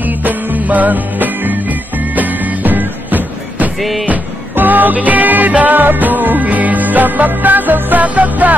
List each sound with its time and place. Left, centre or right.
0.0 s music: right